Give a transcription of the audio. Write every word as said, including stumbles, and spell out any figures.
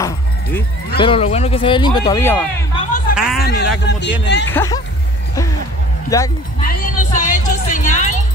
¿Sí? Pero lo bueno es que se ve limpio todavía, va. Ah, mira cómo tienen. Ya. Nadie nos ha hecho señal.